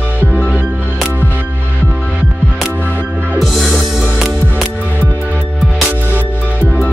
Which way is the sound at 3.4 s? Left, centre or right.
Centre.